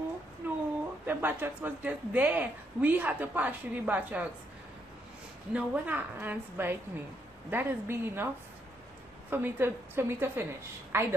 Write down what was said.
No, the Bachoks was just there. We had to pass through the Bachoks. Now when our ants bite me, that is big enough for me to finish. I